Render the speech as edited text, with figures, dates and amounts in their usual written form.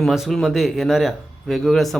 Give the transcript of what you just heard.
महसूलमध्ये येणाऱ्या वेगवेगळ्या.